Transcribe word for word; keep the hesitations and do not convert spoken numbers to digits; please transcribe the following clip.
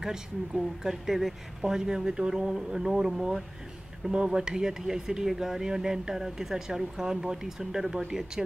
संघर्ष को करते हुए पहुंच गए होंगे। तो रो नो मोर मोर ठैया ठैया इसीलिए गा रहे हैं। और नयनतारा के साथ शाहरुख खान बहुत ही सुंदर, बहुत ही अच्छे।